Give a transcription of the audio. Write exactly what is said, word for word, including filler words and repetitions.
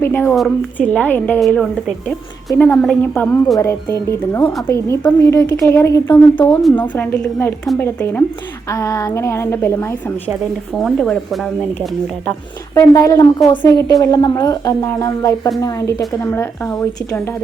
പിന്നെ അത് ഓർമ്മിച്ചില്ല, എന്റെ കയ്യിലുണ്ട് തെറ്റ്. പിന്നെ നമ്മളിങ്ങനെ പമ്പ് വരെ എത്തേണ്ടിയിരുന്നു. അപ്പോൾ ഇനിയിപ്പം വീഡിയോയ്ക്ക് ക്ലിയർ കിട്ടുമെന്ന് തോന്നുന്നു ഫ്രണ്ടിലിരുന്ന് എടുക്കുമ്പോഴത്തേനും. അങ്ങനെയാണ് എന്റെ ബലമായ സംശയം. അത് എന്റെ ഫോണിന്റെ കുഴപ്പമാണെന്ന് എനിക്കറിഞ്ഞൂടാ കേട്ടോ. അപ്പോൾ എന്തായാലും നമുക്ക് ഓസിന് കിട്ടിയ വെള്ളം നമ്മൾ എന്താണ് വൈപ്പറിന് വേണ്ടിയിട്ടൊക്കെ നമ്മൾ ഒഴിച്ചിട്ടുണ്ട്. അത്.